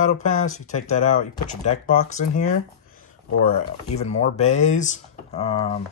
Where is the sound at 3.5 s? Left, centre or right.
Centre.